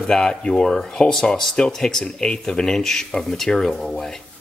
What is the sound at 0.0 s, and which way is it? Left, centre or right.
Speech, centre.